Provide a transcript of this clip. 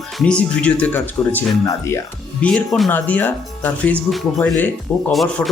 Music ভিডিওতে কাজ করেছিলেন নাদিয়া। বিয়ের পর নাদিয়া তার ফেসবুক প্রোফাইলে ও কভার ফটো।